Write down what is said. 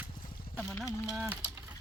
Ramanamma.